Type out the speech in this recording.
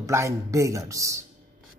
Blind beggars.